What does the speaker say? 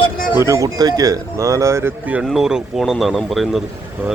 ഒരു കുട്ടയ്ക്ക് 4800 പോണെന്നാണ് പറയുന്നത്.